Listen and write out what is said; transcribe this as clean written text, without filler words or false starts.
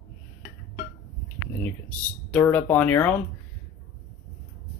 And then you can stir it up on your own.